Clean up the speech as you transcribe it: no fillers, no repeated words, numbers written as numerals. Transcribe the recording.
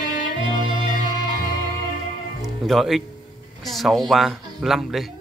GX 635D.